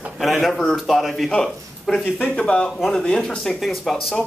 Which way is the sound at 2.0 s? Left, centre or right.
Left.